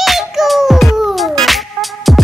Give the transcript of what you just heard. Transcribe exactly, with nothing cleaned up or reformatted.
Piku.